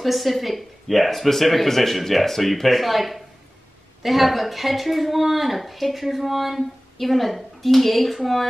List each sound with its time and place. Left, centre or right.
0.0 s speech: centre